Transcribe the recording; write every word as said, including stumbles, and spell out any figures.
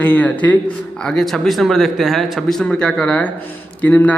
नहीं है। ठीक, आगे छब्बीस नंबर देखते हैं। छब्बीस नंबर क्या कर रहा है कि निम्न।